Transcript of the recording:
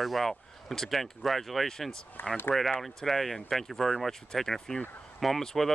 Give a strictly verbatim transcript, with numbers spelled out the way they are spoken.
Very well. Once again, congratulations on a great outing today, and thank you very much for taking a few moments with us.